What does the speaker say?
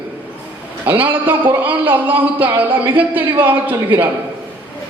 அதனால தான் குர்ஆன்ல அல்லாஹு தஆலா மிக தெளிவாக சொல்கிறான்.